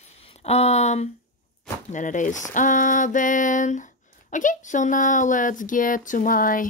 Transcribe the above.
Then it is. Then, okay, so now let's get to my